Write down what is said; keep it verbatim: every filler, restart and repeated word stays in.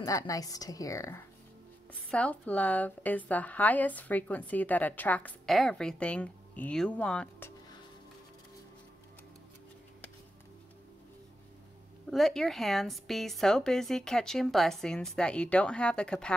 Isn't that nice to hear? Self-love is the highest frequency that attracts everything you want. Let your hands be so busy catching blessings that you don't have the capacity.